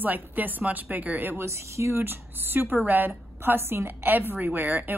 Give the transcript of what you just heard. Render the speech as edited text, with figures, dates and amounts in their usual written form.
Like this much bigger. It was huge, super red, pussing everywhere. It